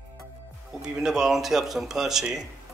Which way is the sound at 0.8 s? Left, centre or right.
Centre.